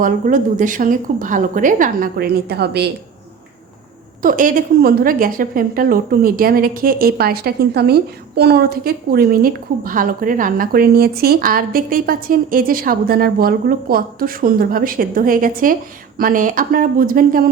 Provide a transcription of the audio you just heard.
বলগুলো দুধের সঙ্গে খুব ভালো করে রান্না করে নিতে হবে। তো এই দেখুন বন্ধুরা, গ্যাসের ফ্লেমটা লো টু মিডিয়ামে রেখে এই পায়েসটা কিন্তু আমি 15 থেকে 20 মিনিট খুব ভালো করে রান্না করে নিয়েছি। আর দেখতেই পাচ্ছেন এই যে সাবুদানার বলগুলো কত সুন্দরভাবে সেদ্ধ হয়ে গেছে। মানে আপনারা বুঝবেন কেমন।